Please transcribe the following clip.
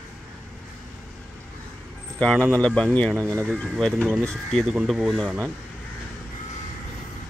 കാണാൻ നല്ല ഭംഗിയാണ് അങ്ങനെ അത് വരുന്നു വന്ന് ഷിഫ്റ്റ് ചെയ്ത് കൊണ്ടുപോകുന്നത് കാണാൻ.